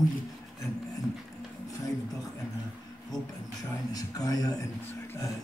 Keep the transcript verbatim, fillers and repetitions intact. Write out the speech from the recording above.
Goeie en, en een fijne dag. En uh, Rob en Shine en Sakaya en uh,